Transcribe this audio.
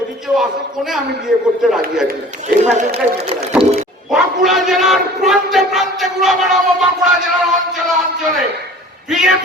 যদি কেউ আসে কোণে, আমি বিয়ে করতে রাজি আছি, এই মেসেজটাই দিতে রাজি। বাঁকুড়া জেলার প্রান্তে প্রান্তে ঘুরে বেড়াবো, বাঁকুড়া জেলার অঞ্চলে অঞ্চলে। বিজেপি।